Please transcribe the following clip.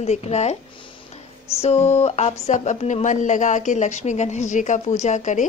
दिख रहा है। सो आप सब अपने मन लगा के लक्ष्मी गणेश जी का पूजा करें।